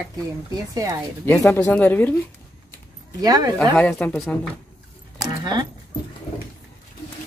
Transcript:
Que empiece a hervir. ¿Ya está empezando a hervir? Ya, ¿verdad? Ajá, ya está empezando. Ajá.